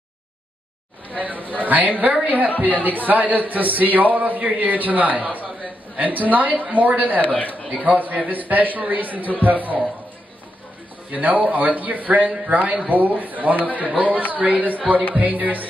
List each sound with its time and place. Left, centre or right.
1.1 s a sound: right
1.6 s a man's voice: right
7.2 s speech: left
7.8 s a man's voice: right
11.1 s a man's voice: right
13.6 s speech: left
13.9 s a woman's voice: right